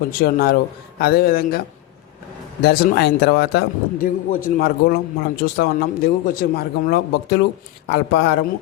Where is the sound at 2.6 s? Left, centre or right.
Left.